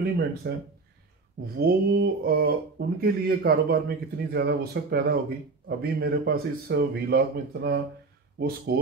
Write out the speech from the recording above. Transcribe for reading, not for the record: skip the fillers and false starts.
Elements हैं वो उनके लिए कारोबार में कितनी ज़्यादा वसअत पैदा होगी। अभी मेरे पास इस वीलॉग में इतना वो स्कोप।